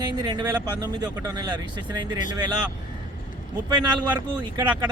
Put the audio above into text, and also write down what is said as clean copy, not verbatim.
అయింది. 2019 1వ నెల రిజిస్ట్రేషన్ అయింది. 2034 వరకు ఇక్కడ అక్కడ.